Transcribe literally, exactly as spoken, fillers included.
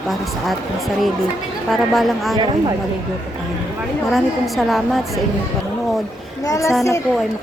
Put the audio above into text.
Para sa ating sarili, para balang araw ay maluluto tayo. Marami pong salamat sa inyong panonood at sana po ay.